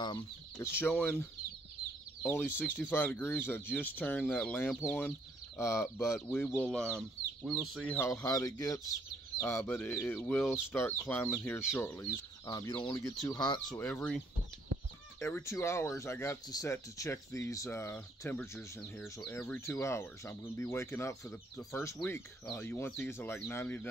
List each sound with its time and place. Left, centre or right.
0.0 s speech: centre
15.1 s speech: centre